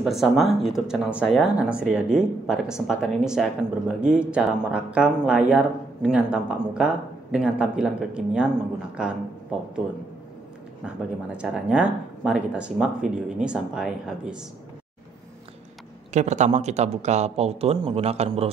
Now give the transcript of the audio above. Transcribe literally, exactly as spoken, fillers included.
Bersama YouTube channel saya, Nanang Sriadi. Pada kesempatan ini saya akan berbagi cara merekam layar dengan tampak muka dengan tampilan kekinian menggunakan Powtoon. Nah, bagaimana caranya? Mari kita simak video ini sampai habis. Oke, pertama kita buka Powtoon menggunakan browser.